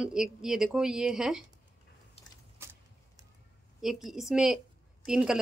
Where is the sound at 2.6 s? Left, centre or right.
Centre.